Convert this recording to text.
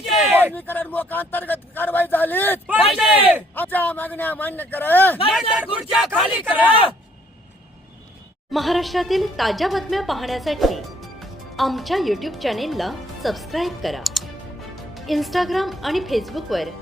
वनीकरण मोका अंतर्गत कारवाई झालीच पाहिजे. आमच्या मागण्या मान्य करा. नाहीतर खुर्च्या खाली करा. महाराष्ट्रातील ताज्या बातम्या पाहण्यासाठी आमच्या यूट्यूब चॅनेलला सबस्क्राईब करा. इंस्टाग्राम आणि फेसबुकवर.